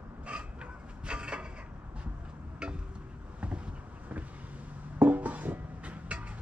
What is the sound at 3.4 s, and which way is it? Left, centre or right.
Music, right.